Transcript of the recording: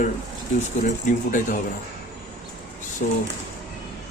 Use করে ডিম ফুটাইতে হবে না। সো।